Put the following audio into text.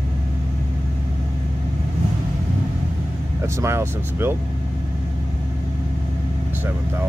That's the miles since the build. 7,000.